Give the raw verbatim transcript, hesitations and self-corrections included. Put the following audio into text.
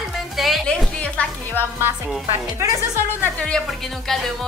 Realmente Leslie es la que lleva más equipaje, pero eso es solo una teoría porque nunca lo hemos